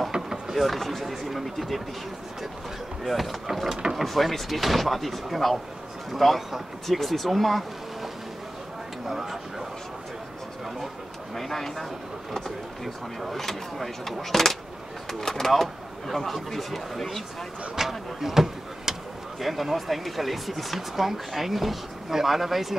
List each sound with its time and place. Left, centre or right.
0.1 s a sound: right
0.6 s speech: centre
3.0 s speech: centre
3.6 s speech: centre
3.9 s speech: centre
9.0 s speech: centre
11.3 s speech: centre
17.7 s speech: centre
19.4 s speech: centre